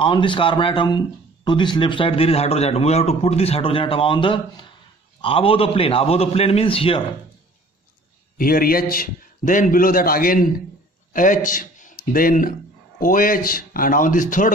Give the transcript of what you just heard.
On this carbon atom to this left side there is hydrogen atom. We have to put this hydrogen atom on the above the plane. Above the plane means here, here H, then below that again H, then OH, and on this third.